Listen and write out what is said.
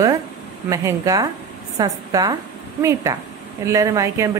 മെഹങ്ക, സസ്ത, മീട്ട. എല്ലാവരും വായിക്കാൻ.